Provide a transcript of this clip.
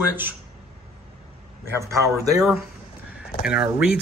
Switch, we have power there, and our reed